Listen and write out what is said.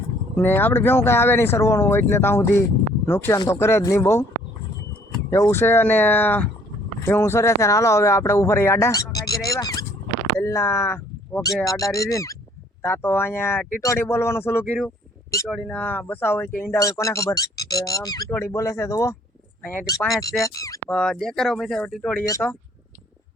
ને આપણે ભેહું કાંઈ આવે નહીં સરવાનું હોય એટલે ત્યાં સુધી નુકસાન તો કરે જ નહીં બહુ, એવું છે. અને ભેહું સરે છે ને હાલો હવે આપણે ઊભા રહી આડા આગળ આવ્યા પેલા ઓકે આડા રીરીને તા તો અહીંયા ટીટોડી બોલવાનું ચાલુ કર્યું. ટીટોડીના બસા હોય કે ઈંડા હોય કોને ખબર, આમ ટીટોડી બોલે છે તો અહીંયાથી પાસે જ છે, દેખરો મેં ટીટોડી એ તો.